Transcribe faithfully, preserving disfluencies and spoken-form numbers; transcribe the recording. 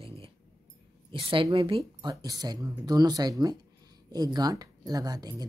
देंगे, इस साइड में भी और इस साइड में भी, दोनों साइड में एक गांठ लगा देंगे।